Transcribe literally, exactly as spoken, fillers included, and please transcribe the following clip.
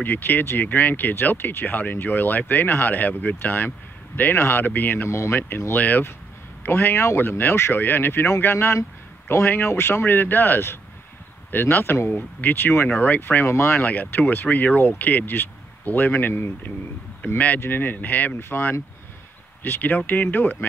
Your kids, your grandkids, they'll teach you how to enjoy life. They know how to have a good time. They know how to be in the moment and live. Go hang out with them. They'll show you. And if you don't got none, go hang out with somebody that does. There's nothing will get you in the right frame of mind like a two or three year old kid just living and, and imagining it and having fun. Just get out there and do it, man.